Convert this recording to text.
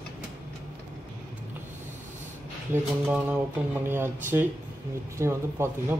Idli குண்டான open பண்ணியாச்சு. இட்லி வந்து பார்த்திங்கன்னா.